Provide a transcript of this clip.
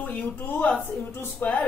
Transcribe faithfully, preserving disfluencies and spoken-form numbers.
U two U two square.